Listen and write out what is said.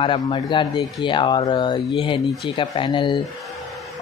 हमारा मडगार्ड देखिए, और ये है नीचे का पैनल।